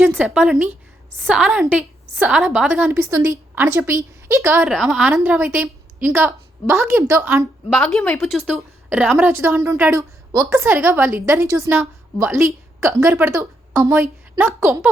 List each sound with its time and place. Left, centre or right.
0.0 s a woman's voice: centre